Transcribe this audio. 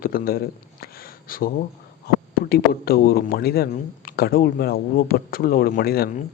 இருந்தார். ஸோ அப்படிப்பட்ட ஒரு மனிதன், கடவுள் மேலே அவ்வளோ பற்றுள்ள ஒரு மனிதன்.